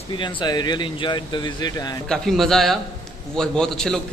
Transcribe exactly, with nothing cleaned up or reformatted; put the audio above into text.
Experience, I really enjoyed the visit and काफ़ी मज़ा आया, वो बहुत अच्छे लोग थे।